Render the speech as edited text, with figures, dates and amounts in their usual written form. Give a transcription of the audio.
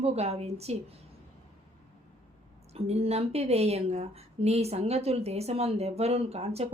గావించి నిన్నంపివేయంగా నీ సంగతులు దేశమందెవ్వరున్ కాంచ.